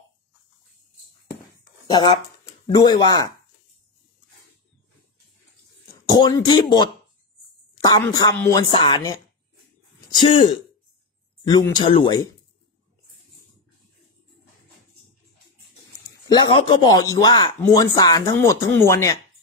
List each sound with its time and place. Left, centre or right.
2.6 s a man's voice: centre
6.1 s a man's voice: centre
16.1 s a man's voice: centre